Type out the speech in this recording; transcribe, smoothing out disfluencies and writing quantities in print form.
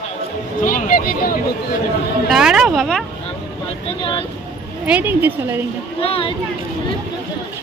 দাঁড়াও বাবা, এই দিক দিয়ে চলো, এই দিক দিয়ে।